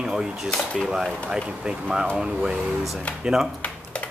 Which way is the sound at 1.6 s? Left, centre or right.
Centre.